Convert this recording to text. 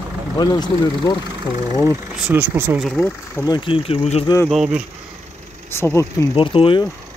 Байланыш номери бар, алып сүйлөшүп көрсөңүздөр болот. Андан кийинки бул жерде дагы бир Сапоктун бортовойу.